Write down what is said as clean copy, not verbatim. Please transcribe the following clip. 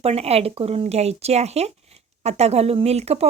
पण ॲड करून घ्यायची आहे. आता घालू मिल्क.